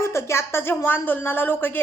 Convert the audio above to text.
होतं की आता जेव्हा आंदोलनाला लोक गेले.